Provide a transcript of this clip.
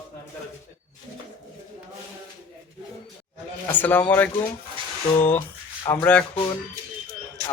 আসসালামু আলাইকুম। তো আমরা এখন।